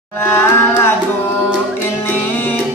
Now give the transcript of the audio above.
Lagu ini.